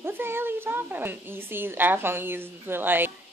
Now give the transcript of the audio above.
What the hell are you talking about? You see iPhone users are like,